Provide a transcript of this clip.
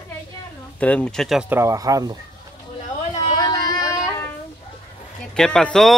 Tres muchachas trabajando. Hola, hola. Hola. ¿Qué pasó?